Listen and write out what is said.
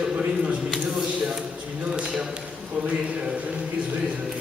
Докорінно змінилося, коли клинки зрізані.